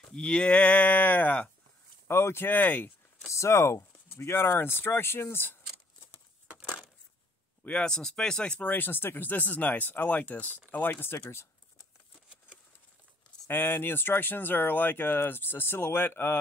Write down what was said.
Yeah! Okay, so we got our instructions. We got some space exploration stickers. This is nice. I like this. I like the stickers. And the instructions are like a silhouette.